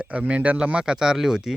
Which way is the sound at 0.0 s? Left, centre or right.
Right.